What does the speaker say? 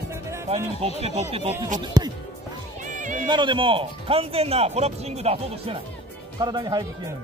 タイミング取って取って取って取って。今のでも完全なコラプシング出そうとしてない。体に早く消える。